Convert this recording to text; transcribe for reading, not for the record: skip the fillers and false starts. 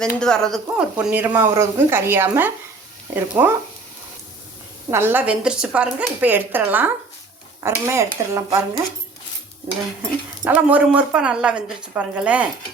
வெந்து வர்றதுக்கும் ஒரு பொன்னிறமாக வர்றதுக்கும் கரியாமல் இருக்கும். நல்லா வெந்துருச்சு பாருங்கள். இப்போ எடுத்துடலாம். அருமையாக எடுத்துடலாம் பாருங்கள். நல்லா மொறு மொறுப்பாக நல்லா வெந்துருச்சு பாருங்களேன்.